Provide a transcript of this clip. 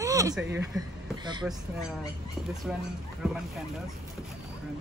Yung sa ear. Tapos, this one, Roman candles. From